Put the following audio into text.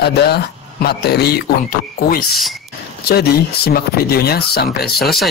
Ada materi untuk kuis. Jadi, simak videonya sampai selesai.